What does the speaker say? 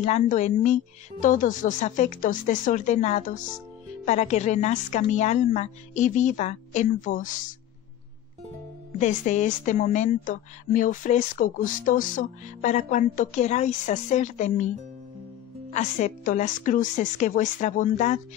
En mí todos los afectos desordenados, para que renazca mi alma y viva en vos. Desde este momento me ofrezco gustoso para cuanto queráis hacer de mí. Acepto las cruces que vuestra bondad